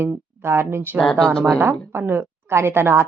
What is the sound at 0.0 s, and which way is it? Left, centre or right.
A woman's voice, right.